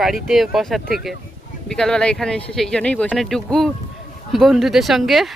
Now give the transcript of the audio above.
বাড়িতে বসার থেকে বিকালবেলা এখানে এসে সেই জন্যই বসে। মানে ডুগু বন্ধুদের সঙ্গে।